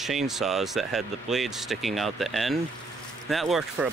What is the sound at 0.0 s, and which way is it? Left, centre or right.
Speech, centre.